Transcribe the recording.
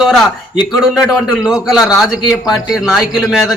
ద్వారా ఇక్కడ ఉన్నటువంటి లోకల్ రాజకీయ పార్టీ నాయకుల మీద.